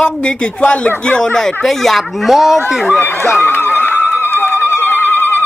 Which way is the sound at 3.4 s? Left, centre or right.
Left.